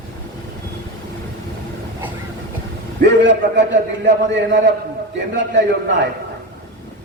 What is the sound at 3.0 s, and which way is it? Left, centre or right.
A man's voice, right.